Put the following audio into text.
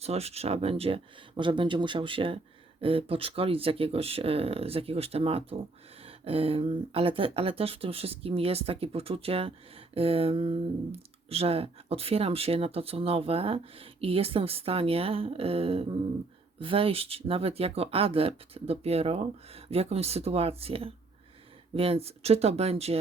Coś trzeba będzie, może będzie musiał się podszkolić z jakiegoś tematu. Ale też w tym wszystkim jest takie poczucie, że otwieram się na to, co nowe i jestem w stanie wejść nawet jako adept dopiero w jakąś sytuację. Więc czy to będzie